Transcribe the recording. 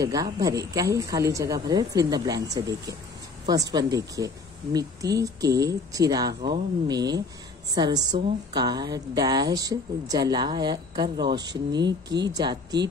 जगह भरे। क्या है? खाली जगह भरे, fill in the blanks है। देखिए फर्स्ट वन देखिए, मिट्टी के चिरागों में सरसों का डैश जला कर रोशनी की जाती।